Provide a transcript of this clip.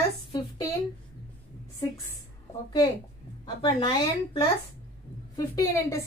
15 6. Okay, அப்போ 9 plus 15 into.